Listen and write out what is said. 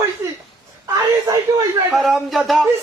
কইছি। আর ই সাইডো আইবায় না। হারামজাদা। ই